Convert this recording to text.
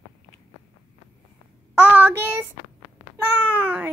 August 9.